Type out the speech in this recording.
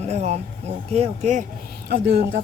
มเลยหอม โอเค โอเค เอาดื่มกา